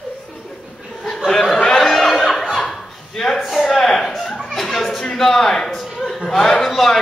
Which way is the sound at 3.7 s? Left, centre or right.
Centre.